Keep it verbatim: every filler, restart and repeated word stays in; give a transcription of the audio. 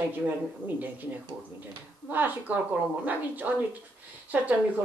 Mert mindenkinek volt minden. Másik alkalommal megint annyit szedtem, mikor.